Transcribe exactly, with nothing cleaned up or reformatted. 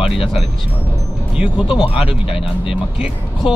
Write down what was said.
割り出されてしまうということもあるみたいなんで、まあ、結構。